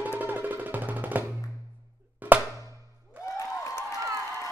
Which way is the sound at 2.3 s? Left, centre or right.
Right.